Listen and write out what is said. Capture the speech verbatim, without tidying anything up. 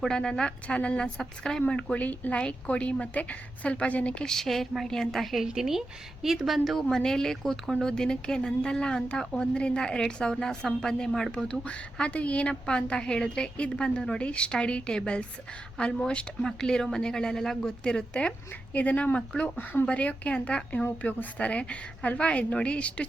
ಕೂಡ ನನ್ನ ಚಾನಲ್ನ ಸಬ್ಸ್ಕ್ರೈಬ್ ಮಾಡ್ಕೊಳ್ಳಿ, ಲೈಕ್ ಕೊಡಿ ಮತ್ತು ಸ್ವಲ್ಪ ಜನಕ್ಕೆ ಶೇರ್ ಮಾಡಿ ಅಂತ ಹೇಳ್ತೀನಿ. ಇದು ಬಂದು ಮನೆಯಲ್ಲೇ ಕೂತ್ಕೊಂಡು ದಿನಕ್ಕೆ ನಂದಲ್ಲ ಅಂತ ಒಂದರಿಂದ ಎರಡು ಸಾವಿರನ ಸಂಪಾದನೆ ಮಾಡ್ಬೋದು. ಅದು ಏನಪ್ಪ ಅಂತ ಹೇಳಿದ್ರೆ, ಇದು ಬಂದು ನೋಡಿ, study tables. Almost ಮಕ್ಕಳಿರೋ ಮನೆಗಳಲ್ಲೆಲ್ಲ ಗೊತ್ತಿರುತ್ತೆ. ಇದನ್ನು ಮಕ್ಕಳು ಬರೆಯೋಕ್ಕೆ ಅಂತ ಉಪಯೋಗಿಸ್ತಾರೆ ಅಲ್ವಾ? ಇದು ನೋಡಿ, ಇಷ್ಟು.